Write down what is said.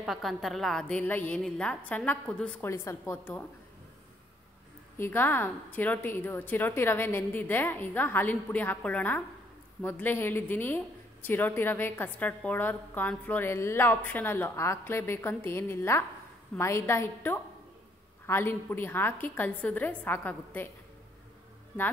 ಪಾಕ ಅಂತಾರಲ್ಲ, ಅದೆಲ್ಲ ಏನಿಲ್ಲ. ಚೆನ್ನಾಗಿ ಕುದಿಸ್ಕೊಳ್ಳಿ ಸ್ವಲ್ಪ ಹೊತ್ತು. ಈಗ ಚಿರೋಟಿ ರವೆ ನೆಂದಿದೆ. ಈಗ ಹಾಲಿನ ಪುಡಿ ಹಾಕ್ಕೊಳ್ಳೋಣ. ಮೊದಲೇ ಹೇಳಿದ್ದೀನಿ, ಚಿರೋಟಿ ರವೆ, custard powder, cornflour ಎಲ್ಲ ಆಪ್ಷನಲ್ಲು, ಹಾಕ್ಲೇಬೇಕಂತ ಏನಿಲ್ಲ. ಮೈದಾ ಹಿಟ್ಟು, ಹಾಲಿನ ಪುಡಿ ಹಾಕಿ ಕಲಸಿದ್ರೆ ಸಾಕಾಗುತ್ತೆ. ನಾನು.